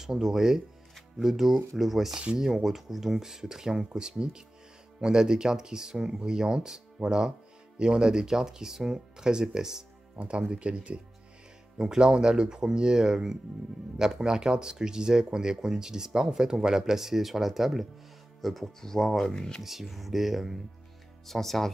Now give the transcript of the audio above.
Sont dorées. Le dos, le voici. On retrouve donc ce triangle cosmique. On a des cartes qui sont brillantes, voilà. Et on a des cartes qui sont très épaisses en termes de qualité. Donc là, on a la première carte, ce que je disais qu'on n'utilise pas. En fait, on va la placer sur la table pour pouvoir, si vous voulez, s'en servir.